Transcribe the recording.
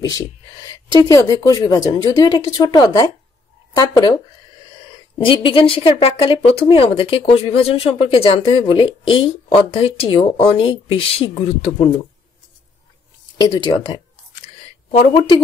বেশি। তৃতীয় অধ্যায় কোষ বিভাজন, যদিও এটা একটা ছোট্ট অধ্যায়, তারপরেও জীববিজ্ঞান শেখার প্রাক্কালে প্রথমেই আমাদেরকে কোষ বিভাজন সম্পর্কে জানতে হবে বলে এই অধ্যায়টিও অনেক বেশি গুরুত্বপূর্ণ। এই দুটি অধ্যায়। পরবর্তী।